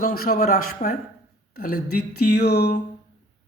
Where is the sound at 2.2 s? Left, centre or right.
Left.